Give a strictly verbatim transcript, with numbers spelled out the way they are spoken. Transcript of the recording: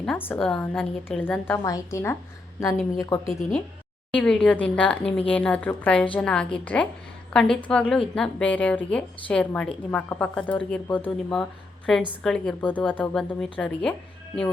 So ನನಗೆ ತಿಳಿದಂಥ ಮಾಹಿತಿನ ನಾನು ನಿಮಗೆ ಕೊಟ್ಟಿದ್ದೀನಿ. ಈ ವಿಡಿಯೋದಿಂದ ನಿಮಗೆ ಏನಾದರೂ ಪ್ರಯೋಜನ ಆಗಿದ್ದರೆ ಖಂಡಿತವಾಗ್ಲೂ ಇದನ್ನ ಬೇರೆಯವರಿಗೆ ಶೇರ್ ಮಾಡಿ. ನಿಮ್ಮ ಅಕ್ಕಪಕ್ಕದವ್ರಿಗಿರ್ಬೋದು, ನಿಮ್ಮ ಫ್ರೆಂಡ್ಸ್ಗಳಿಗಿರ್ಬೋದು ಅಥವಾ ಬಂಧು ಮಿತ್ರರಿಗೆ ನೀವು.